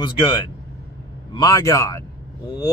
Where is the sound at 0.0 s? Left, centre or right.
Centre.